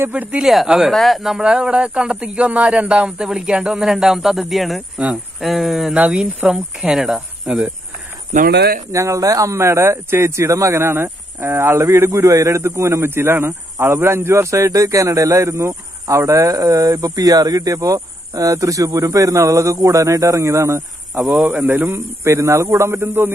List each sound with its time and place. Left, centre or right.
0.0 s speech: right
0.4 s speech: centre
5.9 s speech: centre
6.9 s speech: centre
8.9 s speech: right
21.5 s speech: right